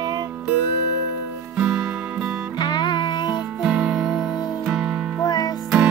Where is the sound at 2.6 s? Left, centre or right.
Left.